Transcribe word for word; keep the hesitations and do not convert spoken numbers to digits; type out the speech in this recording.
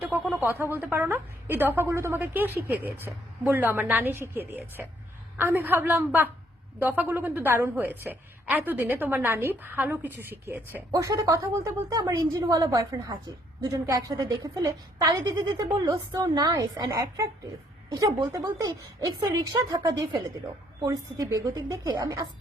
কখনো কথা বলতে পারো না, এই দফাগুলো তোমাকে কে শিখিয়ে দিয়েছে? বললো, আমার নানি শিখিয়ে দিয়েছে। আমি ভাবলাম, বাহ, দফাগুলো কিন্তু দারুণ হয়েছে, এতদিনে তোমার নানি ভালো কিছু শিখিয়েছে। ওর সাথে কথা বলতে বলতে আমার ইঞ্জিনওয়ালা বয়ফ্রেন্ড হাজির। দুজনকে একসাথে দেখে ফেলে তালি দিতে দিতে বলল, so nice and attractive. এটা বলতে বলতেই এক্সের রিক্সা ধাক্কা দিয়ে ফেলে দিল। পরিস্থিতি বেগতিক দেখে আমি আস্তে।